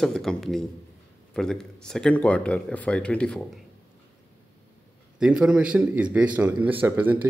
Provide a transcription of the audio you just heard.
Of the company for the second quarter FY24. The information is based on investor presentation.